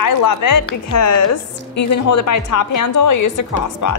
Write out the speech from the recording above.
I love it because you can hold it by top handle or use the crossbody.